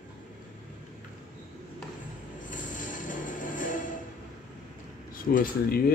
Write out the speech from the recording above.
Subes el nivel.